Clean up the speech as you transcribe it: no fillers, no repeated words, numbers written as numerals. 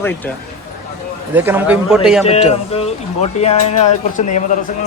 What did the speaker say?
റേറ്റാ. ഇതൊക്കെ നമുക്ക് ഇമ്പോർട്ട് ചെയ്യാൻ പറ്റുമോ? നമുക്ക് ഇമ്പോർട്ട് ചെയ്യാൻ കുറച്ച് നിയമ തടസ്സങ്ങൾ.